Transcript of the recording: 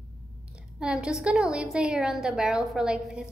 And I'm just gonna leave the hair on the barrel for like